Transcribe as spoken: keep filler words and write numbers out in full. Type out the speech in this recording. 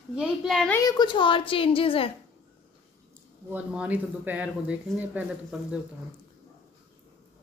यही प्लान है या कुछ और चेंजेस है? वो अलमारी तो दोपहर को देखेंगे, पहले तो पर्दे उतारो।